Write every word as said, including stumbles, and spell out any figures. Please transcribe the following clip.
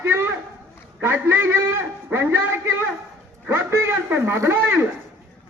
ಇಲ್ಲ, ಕಡ್ಲಿಗಿಲ್ಲ, ಗೊಂಜಾಳಕ್ಕಿಲ್ಲ, ಕಬ್ಬಿಗಂತೂ ಮೊದಲೇ ಇಲ್ಲ.